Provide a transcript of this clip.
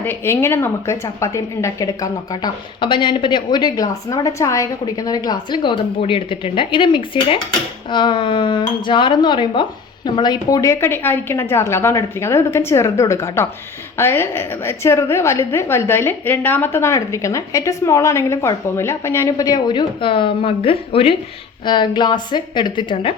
എങ്ങനെ നമുക്ക് ചപ്പാത്തി ഉണ്ടാക്കിയെടുക്കാൻ നോക്കാം കേട്ടോ. അപ്പോൾ ഞാനിപ്പോൾ ഒരു ഗ്ലാസ്, നമ്മുടെ ചായയൊക്കെ കുടിക്കുന്ന ഒരു ഗ്ലാസ്സിൽ ഗോതമ്പ് പൊടി എടുത്തിട്ടുണ്ട്. ഇത് മിക്സിയുടെ ജാറെന്ന് പറയുമ്പോൾ നമ്മൾ ഈ പൊടിയൊക്കെ അരിക്കുന്ന ജാറിൽ അതാണ് എടുത്തിരിക്കുന്നത്. അത് എടുക്കാൻ ചെറുത് എടുക്കാം കേട്ടോ. അതായത് ചെറുത്, വലുത്, വലുത്, അതിൽ രണ്ടാമത്തതാണ് എടുത്തിരിക്കുന്നത്. ഏറ്റവും സ്മോൾ ആണെങ്കിലും കുഴപ്പമൊന്നുമില്ല. അപ്പം ഞാനിപ്പോൾ ഒരു മഗ്, ഒരു ഗ്ലാസ് എടുത്തിട്ടുണ്ട്.